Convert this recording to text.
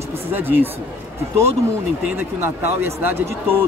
Precisa disso, que todo mundo entenda que o Natal e a cidade é de todos.